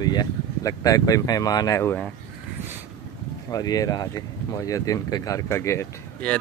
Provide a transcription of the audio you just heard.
हुई है, लगता है कोई मेहमान आए हुए हैं। और ये रहा जी मोहिउद्दीन के घर का गेट। ये।